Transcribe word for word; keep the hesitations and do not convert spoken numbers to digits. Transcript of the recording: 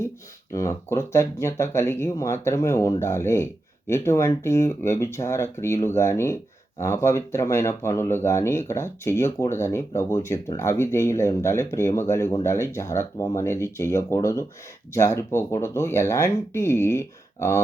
కృతజ్ఞత కలిగి మాత్రమే ఉండాలి. ఎటువంటి వ్యభిచార క్రియలు కానీ అపవిత్రమైన పనులు కానీ ఇక్కడ చెయ్యకూడదని ప్రభు చెప్తున్నాడు. అవిధేయులై ఉండాలి, ప్రేమ కలిగి ఉండాలి, జారత్వం అనేది చెయ్యకూడదు, జారిపోకూడదు. ఎలాంటి.